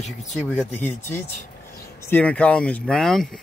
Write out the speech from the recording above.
As you can see, we got the heated seats. Steering column is brown.